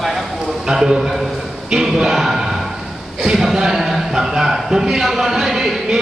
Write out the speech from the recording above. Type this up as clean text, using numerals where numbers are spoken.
อะดูครับ กิ้งก่า พี่ทำได้นะฮะ ทำได้ ผมมีรางวัลให้พี่มี